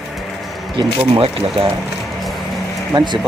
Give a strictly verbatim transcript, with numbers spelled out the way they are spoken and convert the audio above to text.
กินบ่หมดแล้วก็ มันสิบ่